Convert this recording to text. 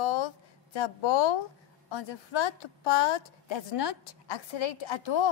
The ball on the flat part does not accelerate at all.